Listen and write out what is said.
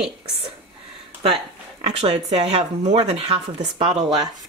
But actually, I'd say I have more than half of this bottle left.